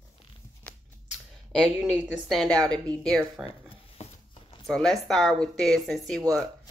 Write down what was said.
And you need to stand out and be different. So let's start with this and see what